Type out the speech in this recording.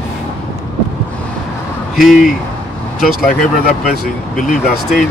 He, just like every other person, believed that staying